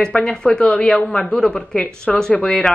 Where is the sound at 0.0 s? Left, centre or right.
Centre.